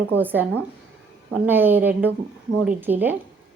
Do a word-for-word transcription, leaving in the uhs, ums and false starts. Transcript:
కోసాను. ఉన్నాయి రెండు మూడు ఇడ్లీలే.